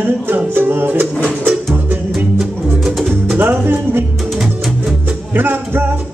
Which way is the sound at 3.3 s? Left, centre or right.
Right.